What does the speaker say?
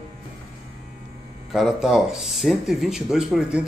O cara tá, ó, 122 por 80.